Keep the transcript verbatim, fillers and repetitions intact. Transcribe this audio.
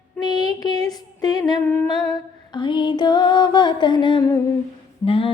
నీకిస్తినమ్మ. ఐదోవతనము నా.